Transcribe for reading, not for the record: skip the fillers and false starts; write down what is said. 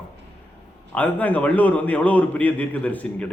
அதுதான் இங்கே வள்ளுவர் வந்து எவ்வளோ ஒரு பெரிய தீர்க்கதரிசின்னு கேட்டால்.